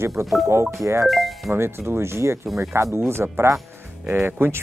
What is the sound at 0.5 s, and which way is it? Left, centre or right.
Speech, right.